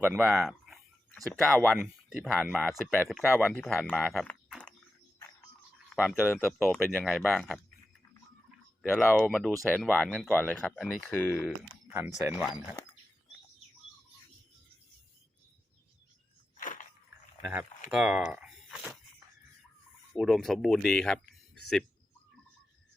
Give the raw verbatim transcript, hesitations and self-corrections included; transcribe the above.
กันว่า สิบเก้า วันที่ผ่านมา สิบแปด สิบเก้า วันที่ผ่านมาครับ ความเจริญเติบโตเป็นยังไงบ้างครับ เดี๋ยวเรามาดูแสนหวานกันก่อนเลยครับ อันนี้คือพันธุ์แสนหวานครับ นะครับ ก็ อุดมสมบูรณ์ดีครับ สิบ